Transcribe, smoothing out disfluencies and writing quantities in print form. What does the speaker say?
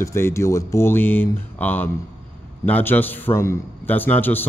If they deal with bullying, that's not just